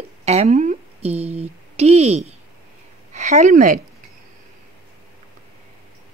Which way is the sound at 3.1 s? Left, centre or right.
Right.